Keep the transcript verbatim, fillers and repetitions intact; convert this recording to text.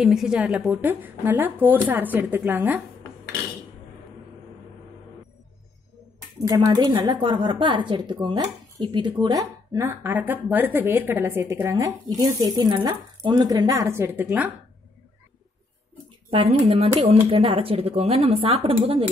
Mixie ஜாரில் போட்டு நல்லா கோர்ஸாக அரைச்சி எடுத்துக்கலாங்க. இந்த மாதிரி நல்லா கொர கொரப்பாக அரைச்சி எடுத்துக்கோங்க. இப்போ இது கூட நான் அரை கப் வறுத்த வேர்க்கடலை சேர்த்துக்கிறேங்க. இதையும் சேர்த்து நல்லா ஒன்றுக்கு ரெண்டாக அரைச்சி எடுத்துக்கலாம். பாருங்கள், இந்த மாதிரி ஒன்றுக்கு ரெண்டாக அரைச்சி எடுத்துக்கோங்க. நம்ம சாப்பிடும்போது அந்த